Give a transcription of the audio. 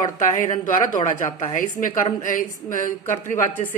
दौड़ता है, हिरन द्वारा दौड़ा जाता है। इसमें कर्तृवाच्य से।